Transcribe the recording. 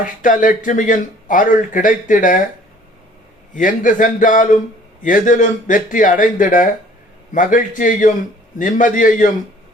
அஷ்டலட்சுமியின் அருள் கிடைத்திட, எங்கு சென்றாலும் எதிலும் வெற்றி அடைந்திட, மகிழ்ச்சியையும் நிம்மதியையும்.